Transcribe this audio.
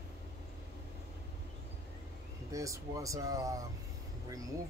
This was removed.